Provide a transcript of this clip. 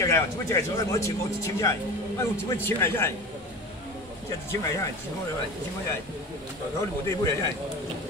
来，一尾食来，无1500、1000下，啊有一尾1000来下，这1000来下，1000块来，1000块下，我无底买来下。